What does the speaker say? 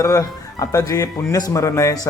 तर आता जे पुण्यस्मरण आहे.